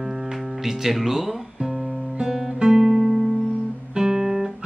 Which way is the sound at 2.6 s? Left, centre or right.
Centre.